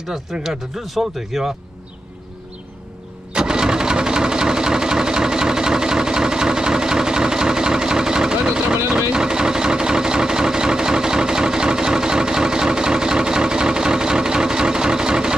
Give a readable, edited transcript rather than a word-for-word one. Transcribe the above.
Tá trancado, tá tudo solto aqui, ó. Tá trabalhando bem.